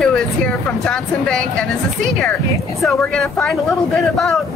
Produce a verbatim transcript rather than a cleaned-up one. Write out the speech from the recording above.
Who is here from Johnson Bank and is a senior. So we're going to find a little bit about